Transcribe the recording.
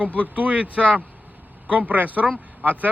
Комплектується компресором, а це